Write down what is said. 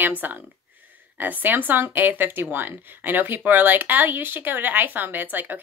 Samsung. A Samsung A51. I know people are like, oh, you should go to iPhone, but it's like, okay,